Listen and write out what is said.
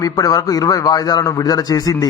ఇప్పటి వరకు 20 వాయిదాలను విడుదల చేసింది.